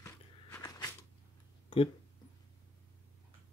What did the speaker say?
끝.